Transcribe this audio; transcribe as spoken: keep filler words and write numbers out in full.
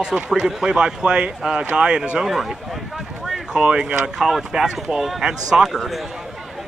Also a pretty good play-by-play uh, guy in his own right, calling uh, college basketball and soccer.